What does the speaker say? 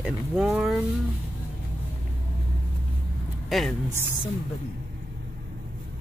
And warm. And somebody.